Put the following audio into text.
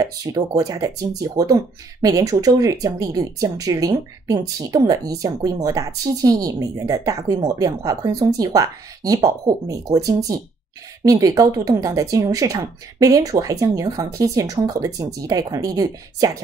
许多国家的经济活动。美联储周日将利率降至零，并启动了一项规模达7000亿美元的大规模量化宽松计划，以保护美国经济。面对高度动荡的金融市场，美联储还将银行贴现窗口的紧急贷款利率下调。